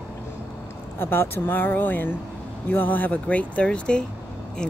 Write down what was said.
about tomorrow, and you all have a great Thursday. And